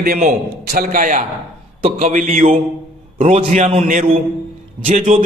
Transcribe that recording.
Demo છલકાયા તો કવેલીઓ, રોજિયાનું નેરું, જેજો.